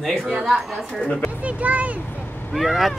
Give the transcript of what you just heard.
They hurt. Yeah, that does hurt. Yes, it does. We are at